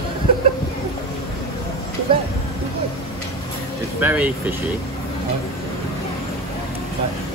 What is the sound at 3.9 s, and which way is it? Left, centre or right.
Speech, centre.